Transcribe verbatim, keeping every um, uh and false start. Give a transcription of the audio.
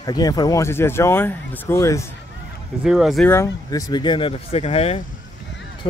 Again, for the ones that just joined, the score is zero zero. This is the beginning of the second half.